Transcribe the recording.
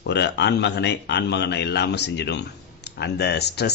ஒரு ஆண்மகனை ஆண்மகனை இல்லாமல் செஞ்சிடும். அந்த ஸ்ட்ரெஸ்.